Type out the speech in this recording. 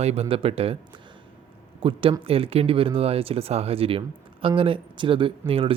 ബന്ധപ്പെട്ട് കുറ്റം ഏൽക്കേണ്ടി വരുന്നതായ ചില സാഹചര്യം, അങ്ങനെ ചിലത് നിങ്ങളുടെ.